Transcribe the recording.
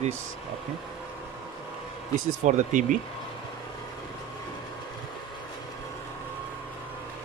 This, okay. This is for the TV.